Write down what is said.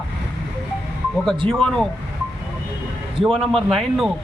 ఒక GO number 9ను.